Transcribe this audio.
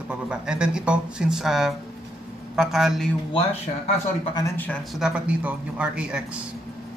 Pababa. And then ito, since pakaliwa siya, sorry, pakanan siya, so dapat dito, yung RAX.